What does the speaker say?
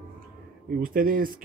¿Ustedes